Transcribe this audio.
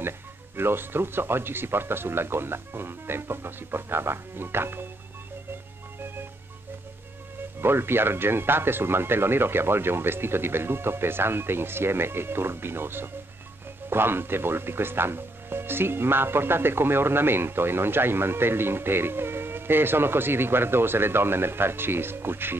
Lo struzzo oggi si porta sulla gonna, un tempo lo si portava in capo. Volpi argentate sul mantello nero che avvolge un vestito di velluto pesante insieme e turbinoso. Quante volpi quest'anno! Sì, ma portate come ornamento e non già in mantelli interi. E sono così riguardose le donne nel farci scucire.